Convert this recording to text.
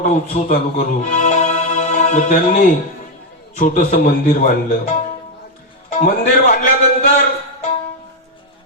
उत्सव चालू करू. मग त्यांनी छोटस मंदिर बांधलं. मंदिर बांधल्यानंतर.